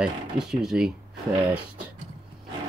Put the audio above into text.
This was the first.